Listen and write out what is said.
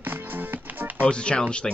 Oh, it's a challenge thing.